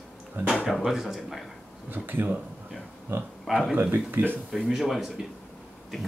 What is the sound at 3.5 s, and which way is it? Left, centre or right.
Speech, centre.